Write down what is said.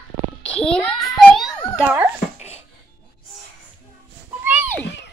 Candy stain? Dark? Great!